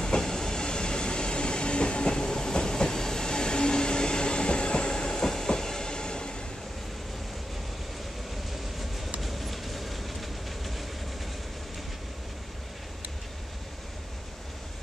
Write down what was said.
(no speech)